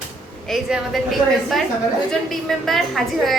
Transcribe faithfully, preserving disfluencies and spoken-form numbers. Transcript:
এই যে আমাদের টিম মেম্বার, দুজন টিম মেম্বার হাজির হয়ে।